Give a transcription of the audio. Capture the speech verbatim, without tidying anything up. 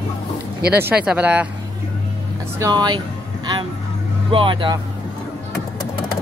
Yeah, there's Chase over there. And Sky and Ryder.